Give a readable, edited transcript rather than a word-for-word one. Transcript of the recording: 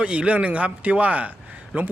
อีกเรื่องหนึ่งครับที่ว่าหลวง